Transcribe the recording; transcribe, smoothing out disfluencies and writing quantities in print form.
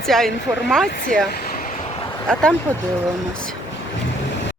Ця інформація, а там подивимось.